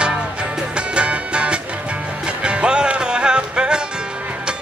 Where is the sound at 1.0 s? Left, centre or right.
Right.